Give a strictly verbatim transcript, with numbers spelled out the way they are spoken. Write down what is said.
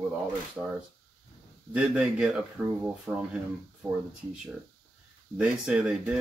With all their stars. Did they get approval from him for the t-shirt? They say they did.